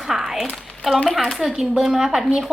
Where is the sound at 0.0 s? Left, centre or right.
Centre.